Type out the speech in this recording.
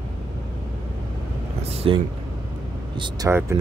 I think he's typing.